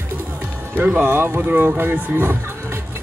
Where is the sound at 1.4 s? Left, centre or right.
Right.